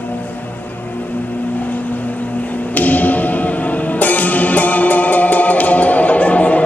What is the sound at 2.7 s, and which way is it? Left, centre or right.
Music, left.